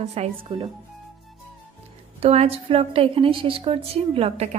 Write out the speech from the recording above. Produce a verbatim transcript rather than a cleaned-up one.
সাইজগুলো। তো আজ ভ্লগটা এখানেই শেষ করছি। ভ্লগটা।